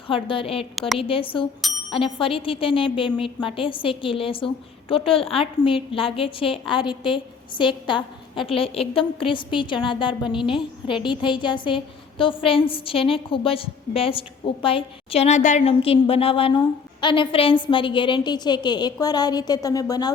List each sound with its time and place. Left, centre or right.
0.1 s a woman's voice: centre